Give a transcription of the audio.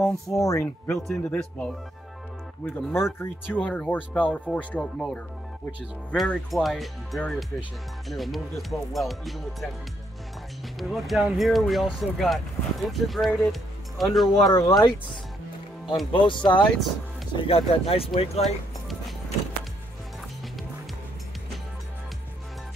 Foam flooring built into this boat with a Mercury 200 horsepower four-stroke motor, which is very quiet and very efficient, and it'll move this boat well, even with 10 people. If we look down here, we also got integrated underwater lights on both sides. So you got that nice wake light.